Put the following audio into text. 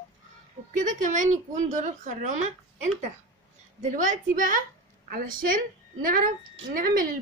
وبكده كمان يكون دور الخرامة انتهى. دلوقتي بقى علشان نعرف نعمل.